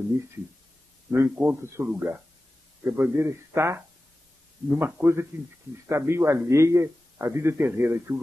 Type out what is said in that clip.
Nietzsche não encontra seu lugar. Que a bandeira está numa coisa que está meio alheia à vida terrena, que o